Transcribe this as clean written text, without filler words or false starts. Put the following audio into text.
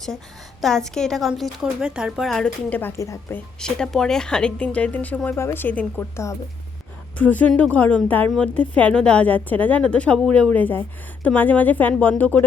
তো আজকে এটা কমপ্লিট করবে, তারপর আরও 3টে বাকি থাকবে, সেটা পরে আরেকদিন যেদিন সময় পাবে সেদিন করতে হবে। প্রচণ্ড গরম, তার মধ্যে ফ্যানও দেওয়া যাচ্ছে না, জানো তো, সব উড়ে উড়ে যায়। তো মাঝে মাঝে ফ্যান বন্ধ করে।